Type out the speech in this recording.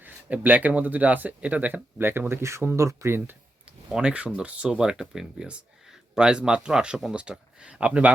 ব্ল্যাকের মধ্যে দুইটা আছে, এটা দেখেন ব্ল্যাকের মধ্যে কি সুন্দর প্রিন্ট, অনেক সুন্দর সোবার একটা print viewers. Price মাত্র 850 টাকা। আপনি।